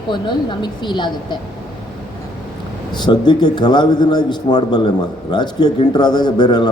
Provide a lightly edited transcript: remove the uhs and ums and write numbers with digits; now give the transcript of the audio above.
ಅನ್ನೋದು ನಮಗೆ ಫೀಲ್ ಆಗುತ್ತೆ. ಸದ್ಯಕ್ಕೆ ಕಲಾವಿದನಾಗಿ ಇಷ್ಟು ಮಾಡಬಲ್ಲೆಮ್ಮ. ರಾಜಕೀಯಕ್ಕೆ ಎಂಟರ್ ಆದಾಗ ಬೇರೆ ಎಲ್ಲ.